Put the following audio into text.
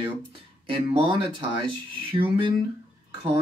And monetize human content.